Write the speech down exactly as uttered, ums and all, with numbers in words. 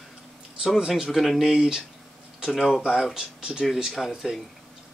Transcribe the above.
Some of the things we're going to need to know about to do this kind of thing.